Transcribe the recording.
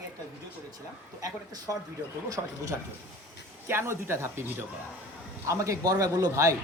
একটা ভিডিও করেছিলাম, তো এখন একটা শর্ট ভিডিও করবো সবাইকে বোঝার জন্য কেন দুইটা ধাপে ভিডিও করা। আমাকে এক বড় ভাই বললো, ভাই।